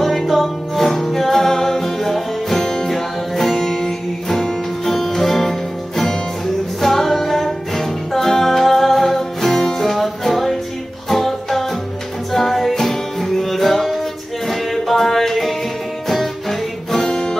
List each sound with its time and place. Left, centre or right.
0.3 s music: centre
3.5 s music: centre